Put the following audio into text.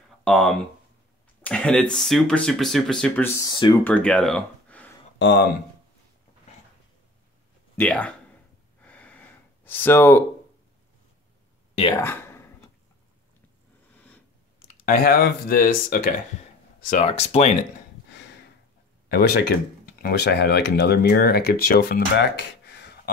And it's super, super, super, super, super ghetto. Yeah. So, yeah. I have this, okay, so I'll explain it. I wish I had like another mirror I could show from the back.